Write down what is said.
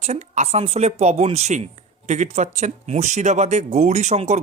আসানসোলে পবন সিং টিকিট পাচ্ছেন, মুর্শিদাবাদে গৌরীশঙ্কর।